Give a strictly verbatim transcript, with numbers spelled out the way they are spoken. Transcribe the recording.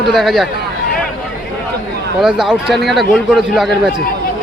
দেখা যাক। পলাশ আউটস্ট্যান্ডিং একটা গোল করেছিল আগের ম্যাচে।